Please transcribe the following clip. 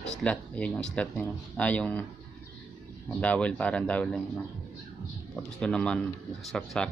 Slot. Ayun yung slot na yun. Yung dowel, parang dowel lang yun. Tapos doon naman saksak.